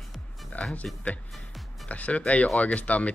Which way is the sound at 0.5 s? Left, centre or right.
Left.